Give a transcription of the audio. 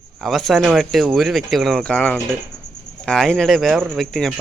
അവസാനമായിട്ട് ഒരു വ്യക്തി കൂടെ നമുക്ക് കാണാനുണ്ട്. അതിനിടെ വേറൊരു വ്യക്തി ഞാൻ.